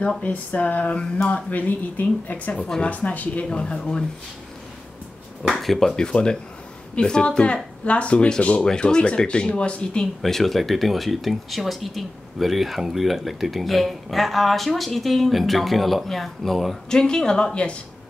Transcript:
Dog is not really eating except for last night she ate on her own. Okay, but before that? Before that, last 2 weeks ago when she was lactating. She was eating. When she was lactating, was she eating? She was eating. Very hungry, right? Lactating time. Yeah, she was eating and drinking a lot. Yeah. No. Drinking a lot, yes.